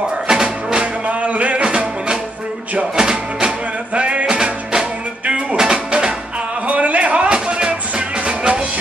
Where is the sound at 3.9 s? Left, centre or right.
Right.